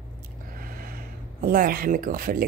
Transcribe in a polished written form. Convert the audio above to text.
الله يرحمك ويغفر لك.